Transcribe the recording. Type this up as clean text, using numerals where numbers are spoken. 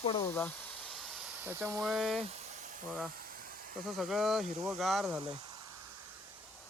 पडत होता, त्याच्यामुळे बघा कसं सगळं हिरवंगार झालंय.